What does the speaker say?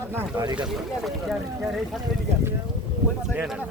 নিয়ে নেন।